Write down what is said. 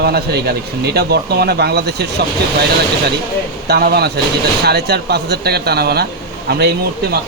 তানাবানা sari collection. এটা বর্তমানে বাংলাদেশের সবচেয়ে ভাইরাল একটা শাড়ি, তানাবানা শাড়ি, যেটা 4,500-5,000 টাকার তানাবানা। আমরা এই মুহূর্তে মাত্র